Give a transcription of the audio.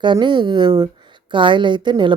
కానీ కాయలు అయితే.